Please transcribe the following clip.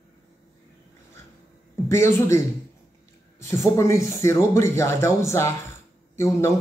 O peso dele. Se for para mim ser obrigado a usar, eu não